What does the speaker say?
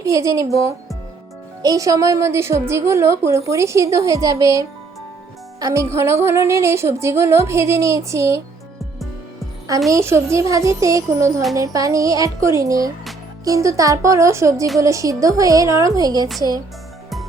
ভেজে নিব। এই সময়ের মধ্যে সবজিগুলো পুরোপুরি সিদ্ধ হয়ে যাবে। আমি ঘন ঘন নেড়ে সবজিগুলো ভেজে নিয়েছি। আমি এই সবজি ভাজিতে কোনো ধরনের পানি অ্যাড করিনি, কিন্তু তারপরও সবজিগুলো সিদ্ধ হয়ে নরম হয়ে গেছে।